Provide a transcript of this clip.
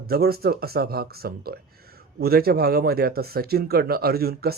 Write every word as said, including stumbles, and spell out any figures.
जबरदस्त असा भाग संपतोय. उद्याच्या भागामध्ये आता सचिनकडनं अर्जुन कसा.